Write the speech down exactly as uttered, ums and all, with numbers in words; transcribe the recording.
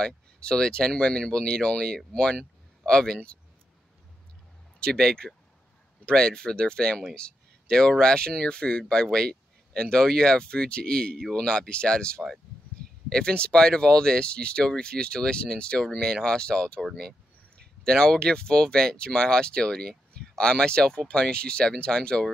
So that ten women will need only one oven to bake bread for their families. They will ration your food by weight, and though you have food to eat, you will not be satisfied. If in spite of all this you still refuse to listen and still remain hostile toward me, then I will give full vent to my hostility. I myself will punish you seven times over.